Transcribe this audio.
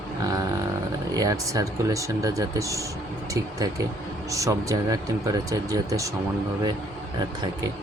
Air সার্কুলেশনটা যাতে ঠিক থাকে, সব জায়গার টেম্পারেচার যাতে সমানভাবে থাকে।